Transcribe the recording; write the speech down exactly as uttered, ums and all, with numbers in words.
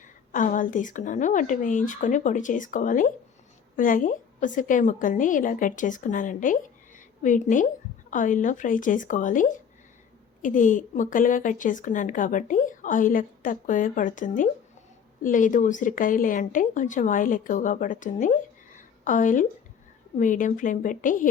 ఆవాలు తీసుకున్నాను. వాటిని వేయించుకొని పొడి చేసుకోవాలి. అలాగే ఉసిరికాయ ముక్కల్ని ఇలా కట్ చేసుకున్నానండి. వీటిని ఆయిల్లో ఫ్రై చేసుకోవాలి. ఇది ముక్కలుగా కట్ చేసుకున్నాను కాబట్టి ఆయిల్ తక్కువే పడుతుంది. లేదు ఉసిరికాయలే అంటే కొంచెం ఆయిల్ ఎక్కువగా పడుతుంది. Oil medium flame పెట్టి.